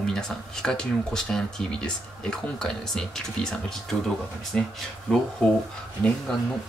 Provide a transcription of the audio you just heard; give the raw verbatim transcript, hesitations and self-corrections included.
皆さん、ヒカキンをこしたやんティーブイです。え今回のですね、キクピーさんの実況動画がですね、朗報、念願の。